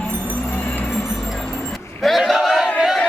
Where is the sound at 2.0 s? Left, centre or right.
Centre.